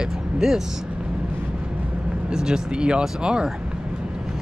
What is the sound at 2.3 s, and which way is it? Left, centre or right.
Speech, right.